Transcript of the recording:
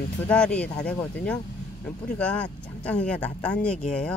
두 달이 다 되거든요. 그럼 뿌리가 짱짱하게 났다는 얘기예요.